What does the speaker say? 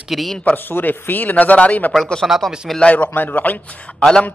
Screen पर सूरह feel नजर आ रही है, मैं पढ़ कर सुनाता हूँ। बिस्मिल्लाहिर्रहमानिर्रहीम। अलम।